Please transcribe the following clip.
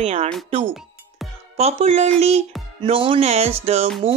Chandrayaan-2. Popularly known as the